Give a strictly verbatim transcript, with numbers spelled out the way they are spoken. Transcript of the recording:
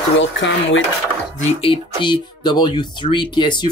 Will come with the eight P W three P S U.